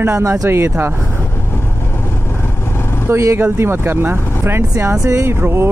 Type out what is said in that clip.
आना चाहिए था, तो ये गलती मत करना। फ्रेंड्स यहाँ से रोड।